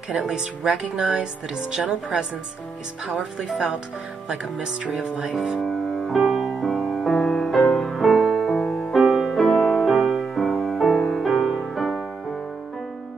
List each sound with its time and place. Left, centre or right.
0.3 s speech: centre
6.3 s music: centre